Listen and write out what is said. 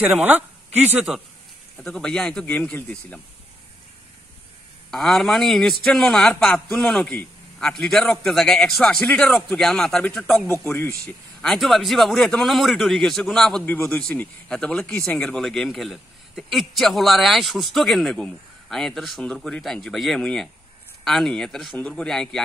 রে মনা, কি হইছে তোর? এত কয়, ভাইয়া, আমি তো গেম খেলতেছিলাম। আর মানে ইনস্ট্যান্ট মনে, আর পাতুন মনে কি 8 লিটার রক্তের জায়গায় 180 লিটার রক্ত কি আঁর মাথার ভিতরে টকবক করি উঠছে। আঁই তো ভাবিছি বাবুরে এতে মনে মরি টরি গেছে, কোনো আপদ বিপদ হইছে নি। এতে বলে কি স্যাঙ্গের বলে গেম খেলের। তো ইচ্ছা হোলারে আঁই সুস্থ কেমনে কমু? আঁই এতারে সুন্দর করি টানছি, ভাইয়া এমুই আয়। আনি, এতারে সুন্দর করি আঁই কি